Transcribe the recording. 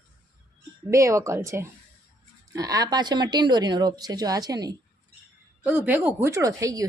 બે વકલ છે. આ પાછળમાં ટિંડોરીનો રોપ છે. જો આ છે ને, બધું ભેગું ગૂંચળો થઈ ગયું.